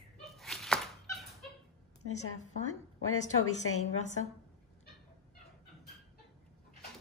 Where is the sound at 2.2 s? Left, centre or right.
Left.